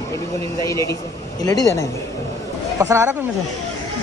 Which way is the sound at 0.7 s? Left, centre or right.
Centre.